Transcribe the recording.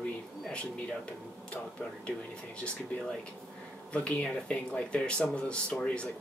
We actually meet up and talk about or do anything. It's just gonna be like looking at a thing. Like there's some of those stories like.